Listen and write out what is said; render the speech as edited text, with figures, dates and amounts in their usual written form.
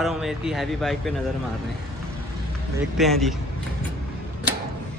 रहा हूँ मैं इसकी हैवी बाइक पे नज़र मारने, देखते हैं जी।